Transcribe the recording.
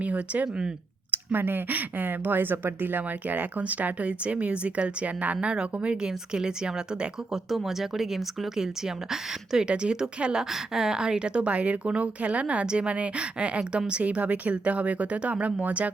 হচ্ছে মানে voice over দিলাম আর কি। আর এখন স্টার্ট হয়েছে মিউজিক্যাল চেয়ার, নানা রকমের গেমস খেলেছি আমরা। তো দেখো কত মজা করে গেমসগুলো খেলছি আমরা। তো এটা যেহেতু খেলা, আর এটা তো বাইরের কোনো খেলা না যে মানে একদম সেইভাবে খেলতে হবে কোথাও, তো আমরা মজা।